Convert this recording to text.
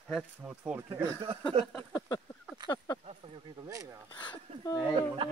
Hets mot folkgrupp. Jag snackar skit om dig ja. Nej.